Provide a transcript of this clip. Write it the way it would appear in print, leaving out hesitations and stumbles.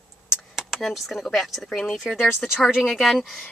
And I'm just going to go back to the green leaf here. There's the charging again.